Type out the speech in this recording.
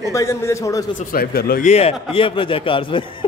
ओ भाईजान मुझे छोड़ो, इसको सब्सक्राइब कर लो। ये है प्रोजेक्ट कार्स में।